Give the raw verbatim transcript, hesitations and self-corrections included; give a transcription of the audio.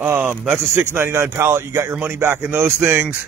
Um, that's a six ninety-nine pallet. You got your money back in those things.